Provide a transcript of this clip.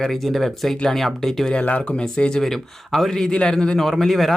റീജിയന്റെ വെബ്സൈറ്റിലാണ് ഈ അപ്ഡേറ്റ് വരിക, എല്ലാവർക്കും മെസ്സേജ് വരും. ആ ഒരു രീതിയിലായിരുന്നു ഇത് നോർമലി.